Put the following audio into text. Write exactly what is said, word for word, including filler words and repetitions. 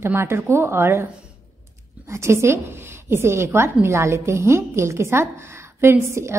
टमाटर को और अच्छे से इसे एक बार मिला लेते हैं तेल के साथ। फ्रेंड्स,